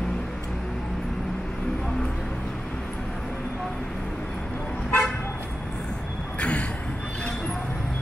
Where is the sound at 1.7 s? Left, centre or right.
Centre.